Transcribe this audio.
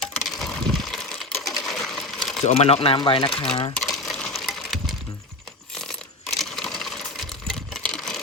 จะเอามาน็อกน้ำไว้นะคะ